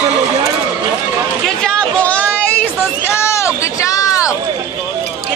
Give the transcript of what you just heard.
Good job, boys. Let's go. Good job.